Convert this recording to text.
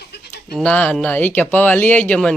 ના ના, એ કે પૌવા લઈ આવજો મને.